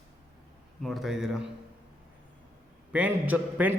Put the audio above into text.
ನೋಡ್ತಾ ಇದ್ದೀರಾ. ಪೇಂಟ್.